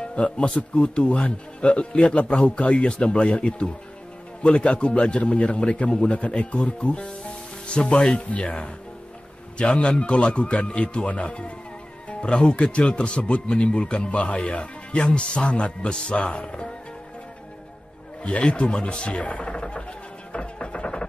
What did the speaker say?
Maksudku, Tuan, lihatlah perahu kayu yang sedang berlayar itu. Bolehkah aku belajar menyerang mereka menggunakan ekorku? Sebaiknya jangan kau lakukan itu, anakku. Perahu kecil tersebut menimbulkan bahaya yang sangat besar, yaitu manusia.